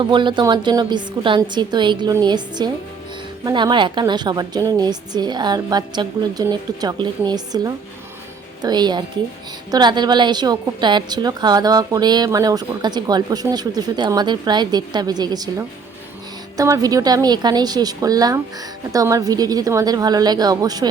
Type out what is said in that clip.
বললো তোমার জন্য বিস্কুট আনছি, তো এইগুলো নিয়ে এসছে। মানে আমার একা না, সবার জন্য নিয়ে এসছে। আর বাচ্চাগুলোর জন্য একটু চকলেট নিয়ে এসেছিলো। তো এই আর কি। তো রাতের বেলা এসে ও খুব টায়ার্ড ছিল, খাওয়া দাওয়া করে মানে ওর কাছে গল্প শুনে শুতে শুতে আমাদের প্রায় 1:30 বেজে গেছিলো। তো আমার ভিডিওটা আমি এখানেই শেষ করলাম। তো আমার ভিডিও যদি তোমাদের ভালো লাগে অবশ্যই।